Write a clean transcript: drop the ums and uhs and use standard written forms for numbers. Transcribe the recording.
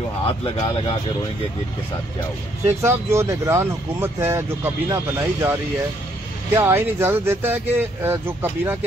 हाथ लगा लगा के रोएंगे कि इनके साथ क्या हुआ। शेख साहब, जो निगरान हुकूमत है, जो काबीना बनाई जा रही है, क्या आइन इजाज़त देता है कि जो काबीना के